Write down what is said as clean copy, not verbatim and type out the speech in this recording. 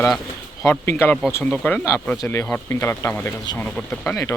যারা hot pink colour পছন্দ করেন আপনারা চাইলে হট পিঙ্ক কালারটা আমাদের কাছে সংগ্রহ করতে পারেন। এটা।